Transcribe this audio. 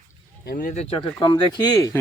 এমনিতে চোখে কম দেখি।